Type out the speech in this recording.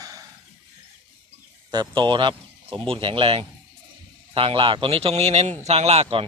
เติบโตครับสมบูรณ์แข็งแรง สร้างรากตอนนี้ช่วงนี้เน้นสร้างรากก่อน